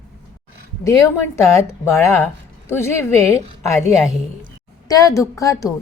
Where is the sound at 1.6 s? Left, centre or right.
Centre.